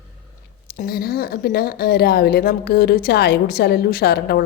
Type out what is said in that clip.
അങ്ങനെ പിന്നെ രാവിലെ നമുക്ക് ഒരു ചായ കുടിച്ചാലല്ലേ ഉഷാറുണ്ടാവുള്ളൂ.